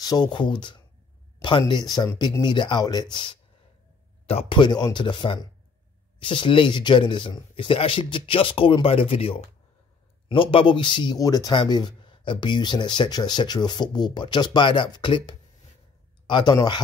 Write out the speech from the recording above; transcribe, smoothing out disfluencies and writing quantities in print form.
So-called pundits and big media outlets that are putting it onto the fan. It's just lazy journalism. If they're actually just going by the video, not by what we see all the time with abuse and etc., etc. with football, but just by that clip, I don't know how.